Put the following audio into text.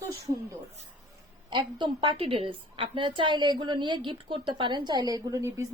সুন্দর, একদম party dress. আপনারা চাইলে এগুলো নিয়ে গিফট করতে পারেন, চাইলে এগুলো নিয়ে।